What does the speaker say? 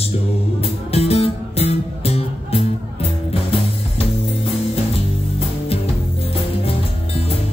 Stove.